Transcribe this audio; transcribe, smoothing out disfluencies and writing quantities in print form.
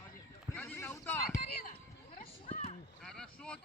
Карина, удар! Карина! Хорошо. Хорошо.